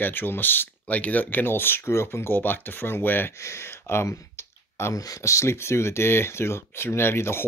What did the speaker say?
Schedule must, like, it can all screw up and go back to front where I'm asleep through the day, through nearly the whole.